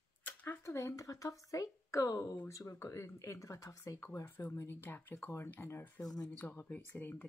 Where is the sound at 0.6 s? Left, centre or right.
Left.